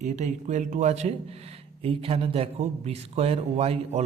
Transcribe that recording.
এটা equal to আছে, এইখানে দেখো B square Y.